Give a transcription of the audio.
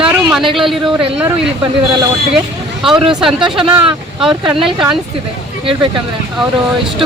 ಎಲ್ಲರೂ ಮನೆಗಳಲ್ಲಿರೋರು ಎಲ್ಲರೂ ಇಲ್ಲಿಗೆ ಬಂದಿದ್ದಾರಲ್ಲ ಒಟ್ಟಿಗೆ, ಅವರು ಸಂತೋಷನ ಅವ್ರ ಕಣ್ಣಲ್ಲಿ ಕಾಣಿಸ್ತಿದೆ. ಹೇಳ್ಬೇಕಂದ್ರೆ ಅವರು ಇಷ್ಟು.